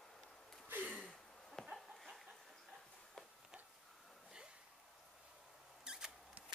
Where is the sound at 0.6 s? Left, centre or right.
Right.